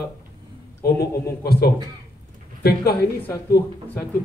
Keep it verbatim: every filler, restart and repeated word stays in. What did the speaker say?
Omong-omong kosong. Fiqh ini satu satu.